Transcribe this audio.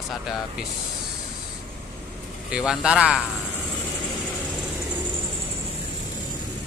Ada bis Dewantara.